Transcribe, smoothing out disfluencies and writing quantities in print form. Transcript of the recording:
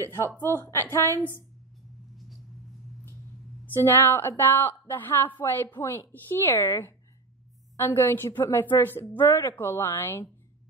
It's helpful at times. So now about the halfway point here, I'm going to put my first vertical line.